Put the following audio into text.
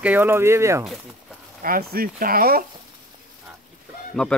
Que yo lo vi, viejo. Así estaba. No, pero.